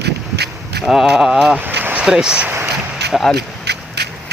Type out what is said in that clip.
Stress. Saan?